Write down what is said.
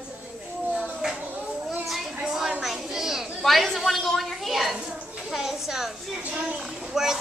It wants to go on my hand. Why does it want to go on your hand? Because where